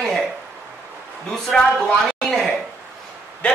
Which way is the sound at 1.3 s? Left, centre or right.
Centre.